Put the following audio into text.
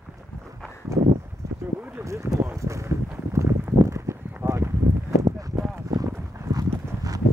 So who does this belong to? That's Ross.